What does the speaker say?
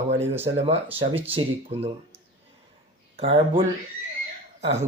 അലൈഹി വസല്ലമ ശപിച്ചിരിക്കുന്നു. കഅബുൽ.